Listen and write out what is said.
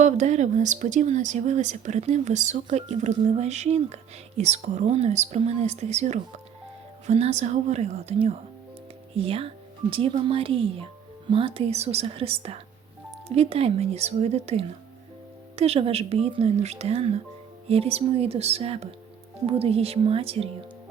Дерево, несподівано з'явилася перед ним висока і вродлива жінка із короною з променистих зірок. Вона заговорила до нього: "Я Діва Марія, мати Ісуса Христа. Віддай мені свою дитину. Ти живеш бідно і нужденно, я візьму її до себе, буду їй матір'ю.